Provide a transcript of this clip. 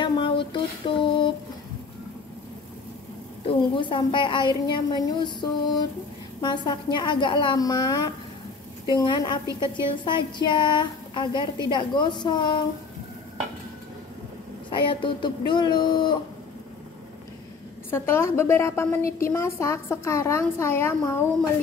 Mau tutup. Tunggu sampai airnya menyusut. Masaknya agak lama dengan api kecil saja agar tidak gosong. Saya tutup dulu. Setelah beberapa menit dimasak, sekarang saya mau